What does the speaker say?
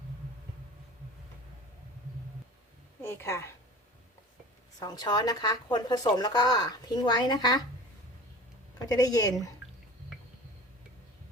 นี่ค่ะ2 ช้อนนะคะ คนผสมแล้วก็ทิ้งไว้นะคะ ก็จะได้เย็น